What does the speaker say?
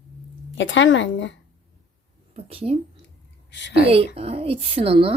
Yeter mi anne? Bakayım. Şöyle. Bir içsin onu.